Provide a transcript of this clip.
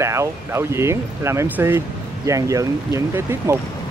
Đạo diễn, làm MC, dàn dựng những cái tiết mục.